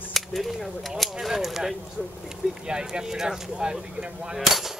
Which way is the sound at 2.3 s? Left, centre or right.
Centre.